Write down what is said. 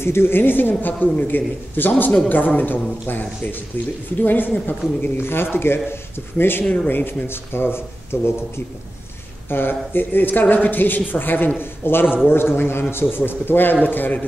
If you do anything in Papua New Guinea, there's almost no government-owned land, basically. If you do anything in Papua New Guinea, you have to get the permission and arrangements of the local people. It's got a reputation for having a lot of wars going on and so forth, but the way I look at it